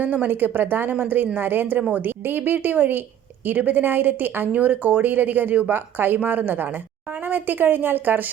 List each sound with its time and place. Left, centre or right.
0.0 s a woman's voice: right